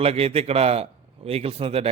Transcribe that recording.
అయితే ఇక్కడ వెహికల్స్ అయితే.